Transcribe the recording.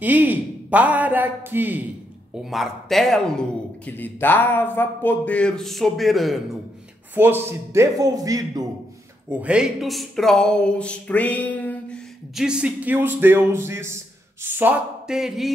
E para que o martelo que lhe dava poder soberano fosse devolvido, o rei dos Trolls, Thrym, disse que os deuses só teriam